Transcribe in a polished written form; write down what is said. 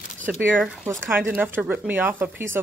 Sabir was kind enough to rip me off a piece of